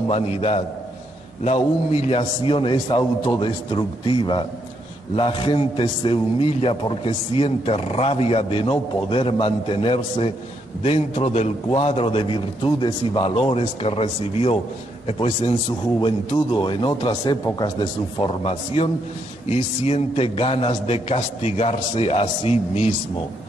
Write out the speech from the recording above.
Humanidad. La humillación es autodestructiva. La gente se humilla porque siente rabia de no poder mantenerse dentro del cuadro de virtudes y valores que recibió, pues en su juventud o en otras épocas de su formación, y siente ganas de castigarse a sí mismo.